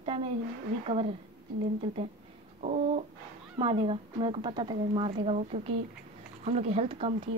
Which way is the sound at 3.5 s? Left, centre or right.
Right.